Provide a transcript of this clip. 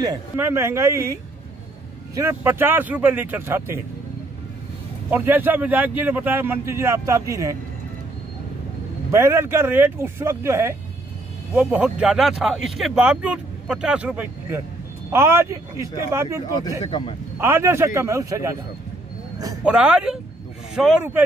मैं महंगाई सिर्फ 50 रुपए लीटर था तेल, और जैसा विधायक जी ने बताया, मंत्री जी आफ्ताब जी ने, बैरल का रेट उस वक्त जो है वो बहुत ज्यादा था, इसके बावजूद 50 रुपए लीटर। आज इसके बावजूद आधे से कम है, आधे से कम है, उससे ज्यादा, और आज 100 रुपए।